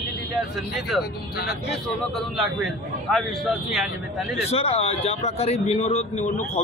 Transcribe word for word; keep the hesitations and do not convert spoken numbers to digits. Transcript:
दिलेल्या संधीचं मी नक्की सोनं करून दाखवेल, हा विश्वास मी या निमित्ताने देतो. सर, अ, ज्या प्रकारे बिनविरोध निवडणूक.